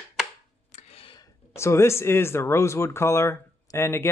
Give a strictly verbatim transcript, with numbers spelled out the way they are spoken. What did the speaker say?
So this is the rosewood color, and again,